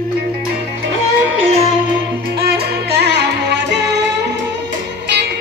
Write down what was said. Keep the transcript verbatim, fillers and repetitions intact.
Ấm lòng ấm cả mùa đông.